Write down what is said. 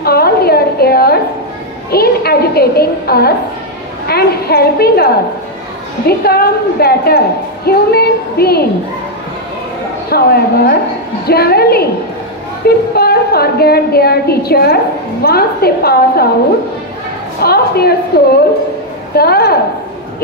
All their years in educating us and helping us become better human beings. However, generally, people forget their teachers once they pass out of their school. Thus,